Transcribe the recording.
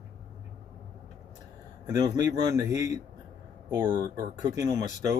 And then with me running the heat or cooking on my stove,